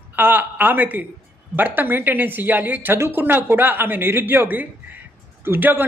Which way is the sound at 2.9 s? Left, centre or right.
Right.